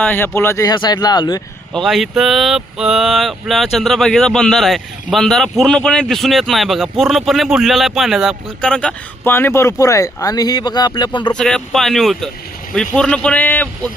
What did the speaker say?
ह्या पुलाच्या ह्या साईडला आलोय. बघा, इथं आपल्या चंद्रभागेचा बंधारा आहे. बंधारा पूर्णपणे दिसून येत नाही बघा, पूर्णपणे बुडलेला आहे पाण्याचा, कारण का पाणी भरपूर आहे. आणि ही बघा, आपल्या पंढरपूर सगळ्या पाणी होतं, म्हणजे पूर्णपणे.